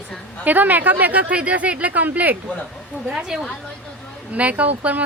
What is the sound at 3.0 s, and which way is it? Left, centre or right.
Speech, centre.